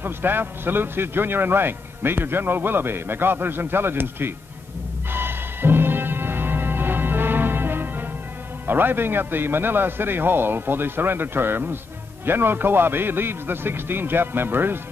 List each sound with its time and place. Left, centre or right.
0.0 s a man's voice: right
5.1 s music: right
8.6 s a man's voice: right